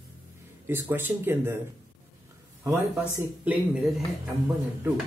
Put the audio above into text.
इस क्वेश्चन के अंदर हमारे पास एक प्लेन मिरर है M1 M2।